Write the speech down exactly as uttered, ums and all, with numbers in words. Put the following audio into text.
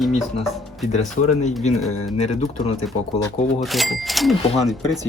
Міст у нас підресорений, він е, не редукторного типу, а кулакового типу. Ну, поганий, в принципі.